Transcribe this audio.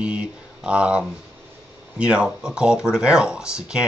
be, a culprit of hair loss. It can.